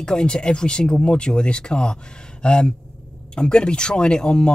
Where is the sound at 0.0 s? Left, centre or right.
Centre.